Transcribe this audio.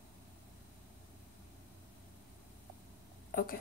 Okay.